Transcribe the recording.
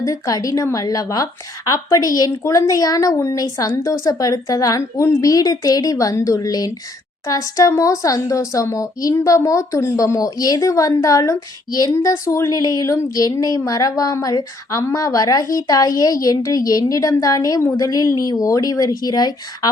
கடினம் அல்லவா? அப்படி என் குழந்தையான உன்னை சந்தோஷப்படுத்ததான் உன் வீடு தேடி வந்துள்ளேன். கஷ்டமோ சந்தோஷமோ, இன்பமோ துன்பமோ, எது வந்தாலும் எந்த சூழ்நிலையிலும் என்னை மறவாமல் அம்மா வராகி தாயே என்று என்னிடம்தானே முதலில் நீ ஓடி வருகிறாய்.